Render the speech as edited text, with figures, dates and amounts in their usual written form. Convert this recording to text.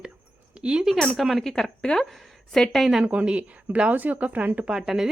ఇది కనుక మనకి కరెక్ట్గా సెట్ అయింది అనుకోండి, బ్లౌజ్ యొక్క ఫ్రంట్ పార్ట్ అనేది.